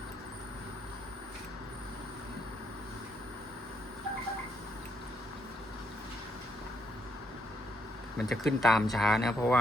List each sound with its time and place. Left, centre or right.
8.2 s speech: centre